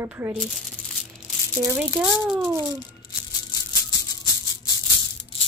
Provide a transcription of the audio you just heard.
Pretty. Here we go.